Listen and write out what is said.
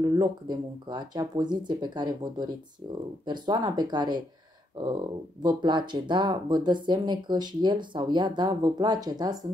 Loc de muncă, acea poziție pe care vă doriți, persoana pe care vă place, da, vă dă semne că și el sau ea, da, vă place, da, sunt.